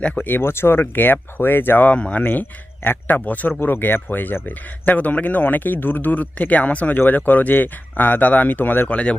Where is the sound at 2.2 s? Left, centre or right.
Left.